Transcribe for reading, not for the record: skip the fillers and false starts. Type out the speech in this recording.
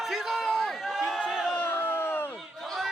김치영!